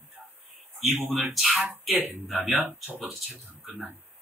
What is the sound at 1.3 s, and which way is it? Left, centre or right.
Speech, centre.